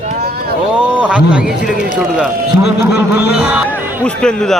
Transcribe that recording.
ও হাত লাগিয়েছিল কিন্তু ছোটদা। শুভেন্দু গোল করলো। পুষ্পেন্দুদা।